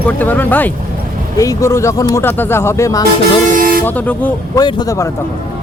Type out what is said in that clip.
করতে পারবেন। ভাই, এই গরু যখন মোটা তাজা হবে, মাংস ধরবে, কতটুকু ওয়েট হতে পারে তখন?